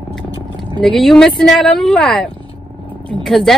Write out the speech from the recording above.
Nigga, you missing out on a lot. Because that